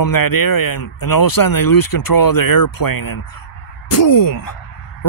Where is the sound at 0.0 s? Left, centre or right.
Left.